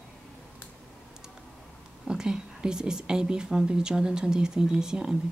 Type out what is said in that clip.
Okay, this is AB from Big Jordan 23 this year and.